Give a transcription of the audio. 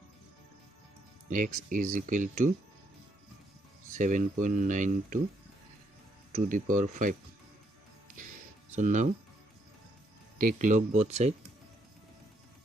X is equal to 7.92 to the power 5. So now take log both side.